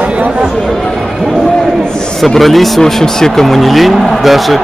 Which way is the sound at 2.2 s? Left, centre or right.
Centre.